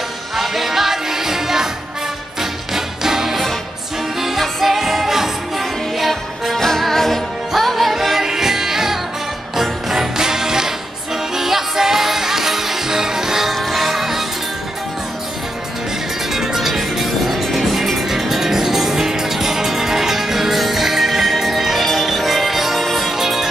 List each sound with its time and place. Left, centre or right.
0.4 s music: centre
2.7 s music: centre
6.5 s music: centre
13.7 s music: centre
16.3 s music: centre
23.0 s music: centre